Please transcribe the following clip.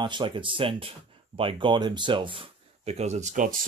Much like it's sent by God himself, because it's got